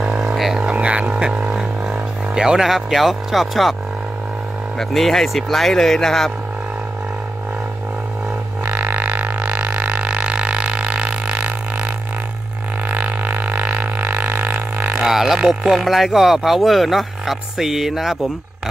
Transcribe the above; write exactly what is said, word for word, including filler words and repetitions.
แหมทำงาน แจ๋วนะครับแจ๋วชอบชอบ แบบนี้ให้สิบไลค์เลยนะครับ ระบบพวงมาลัยก็ power เนาะขับสี่นะครับผม